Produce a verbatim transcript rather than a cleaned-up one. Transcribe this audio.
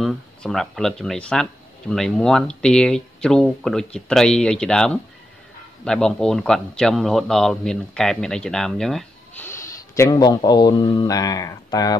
សម្រាប់ផលិតចំណីសត្វ ចំណីមាន់ ទា ជ្រូក ក៏ដូចជាត្រីអីជាដើម ដែលបងប្អូនគាត់ចិញ្ចឹមរហូតដល់មានកែបមានអីជាដើមអញ្ចឹងណា។ អញ្ចឹងបងប្អូនអាតើ